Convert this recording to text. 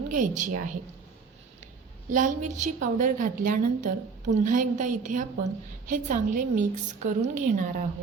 घ्यायची आहे. लाल मिरची पावडर घातल्यानंतर पुन्हा एकदा इथे आपण हे चांगले मिक्स करून घेणार आहोत.